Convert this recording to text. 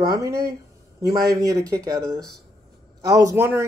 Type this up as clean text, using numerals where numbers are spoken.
Ramune, you might even get a kick out of this. I was wondering